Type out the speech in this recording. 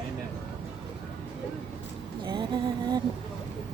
Yan.